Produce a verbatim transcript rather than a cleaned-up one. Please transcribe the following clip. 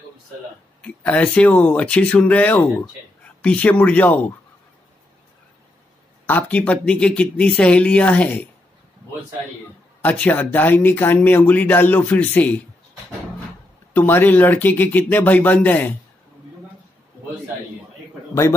ऐसे हो? अच्छे सुन रहे हो? पीछे मुड़ जाओ। आपकी पत्नी के कितनी सहेलियां हैं? बहुत सारी है। अच्छा, दाहिने कान में अंगुली डाल लो फिर से। तुम्हारे लड़के के कितने भाईबंद हैं? बहुत सारी है। भाई।